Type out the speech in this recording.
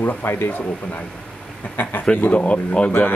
Buddha 5 days open eyes. Friend Buddha all gone.